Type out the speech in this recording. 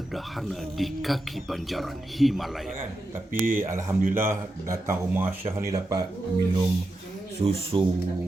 Sederhana di kaki banjaran Himalaya. Kan? Tapi alhamdulillah datang rumah Syah ni dapat minum susu.